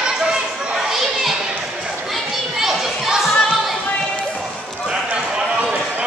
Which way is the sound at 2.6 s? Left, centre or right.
Centre.